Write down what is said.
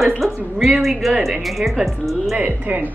This looks really good and your haircut's lit. Turn.